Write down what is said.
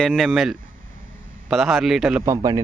10 ml 16 లీటర్ల pump అండి.